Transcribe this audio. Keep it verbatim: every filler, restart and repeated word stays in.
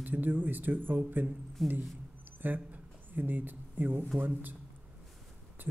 To do is to open the app you need you want.